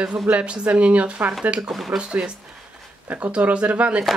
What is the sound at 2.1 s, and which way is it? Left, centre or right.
Speech, right.